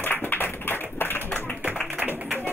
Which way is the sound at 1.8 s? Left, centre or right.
Right.